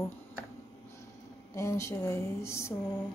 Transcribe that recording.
Ayan siya guys. So,